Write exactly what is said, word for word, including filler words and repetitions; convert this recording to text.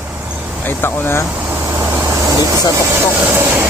Nakita ko na. Dito sa tuktok.